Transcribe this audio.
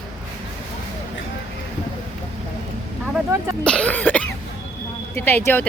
अगं दोन. तिथं जेवते.